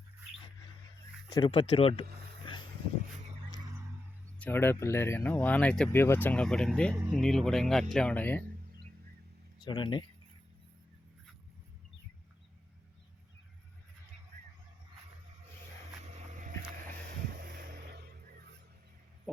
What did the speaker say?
Tirupati road, Chowdepalli ఏరియాను. వాన అయితే బీభత్సంగా పడింది, నీళ్ళు కూడా ఇంకా అట్లే ఉన్నాయి చూడండి.